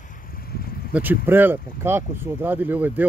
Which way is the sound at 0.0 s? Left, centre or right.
Left.